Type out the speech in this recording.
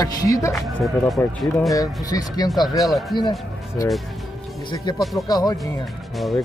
Partida. Sempre da partida, né? É, você esquenta a vela aqui, né? Certo. Esse aqui é pra trocar a rodinha. Ah, legal.